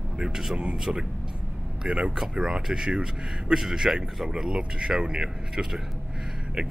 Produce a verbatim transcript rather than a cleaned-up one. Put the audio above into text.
Due to some sort of P and O copyright issues, which is a shame because I would have loved to shown you just a, a